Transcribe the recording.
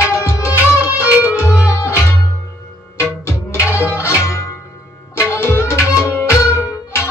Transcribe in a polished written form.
(no speech)